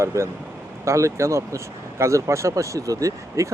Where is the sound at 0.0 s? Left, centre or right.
Right.